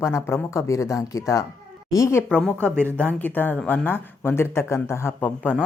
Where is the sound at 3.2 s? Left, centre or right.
Left.